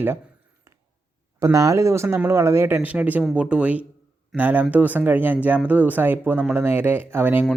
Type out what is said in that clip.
അപ്പോൾ 4 ദിവസം നമ്മൾ വളരെ ടെൻഷൻ അടിച്ച് മുമ്പോട്ട് പോയി. നാലാമത്തെ ദിവസം കഴിഞ്ഞ് അഞ്ചാമത്തെ ദിവസമായപ്പോൾ നമ്മൾ നേരെ അവനെയും കൊണ്ട്.